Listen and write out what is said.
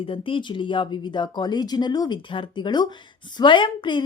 ಜಿಲ್ಲೆಯ ವಿವಿಧ ಕಾಲೇಜಿನಲ್ಲೂ ವಿದ್ಯಾರ್ಥಿಗಳು ಸ್ವಯಂ ಪ್ರೇರಿತ.